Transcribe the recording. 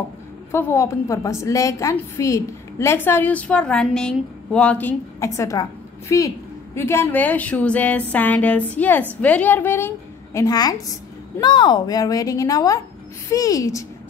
For walking purpose. Leg and feet. Legs are used for running, walking, etc. Feet. You can wear shoes, sandals. Yes, where you are wearing? In hands? No, we are wearing in our feet.